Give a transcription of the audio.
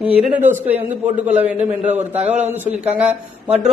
நீங்கள் 2 டோஸ்களை வந்து போட்டுக்கொள்ள வேண்டும் என்ற ஒரு தகவலை வந்து சொல்லியிருக்காங்க. மற்றும்.